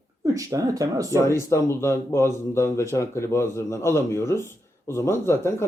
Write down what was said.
Üç tane temel soru. Yani İstanbul'dan, Boğazı'ndan ve Çanakkale Boğazlarından alamıyoruz. O zaman zaten